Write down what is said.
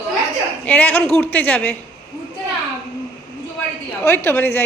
এরা এখন ঘুরতে যাবে। ঘুরতে না, পুজো বাড়িতে যাবো। ওই তো মানে যাই।